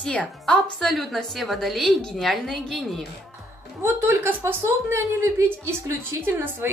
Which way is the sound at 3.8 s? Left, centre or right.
Right.